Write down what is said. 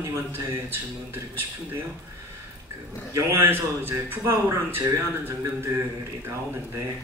님한테 질문 드리고 싶은데요. 그 영화에서 이제 푸바오랑 재회하는 장면들이 나오는데.